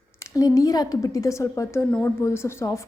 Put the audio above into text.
ಅಲ್ಲಿ ನೀರು ಹಾಕಿ ಬಿಟ್ಟಿದ್ದೆ ಸ್ವಲ್ಪ ಹೊತ್ತು, ನೋಡ್ಬೋದು ಸ್ವಲ್ಪ ಸಾಫ್ಟ್.